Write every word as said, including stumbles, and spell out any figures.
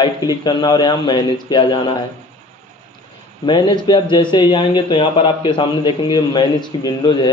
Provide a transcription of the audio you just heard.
Right click करना और यहाँ मैनेज पे आ जाना है। मैनेज पे आप जैसे ही आएंगे तो यहाँ पर आपके सामने देखेंगे मैनेज की विंडो जो है।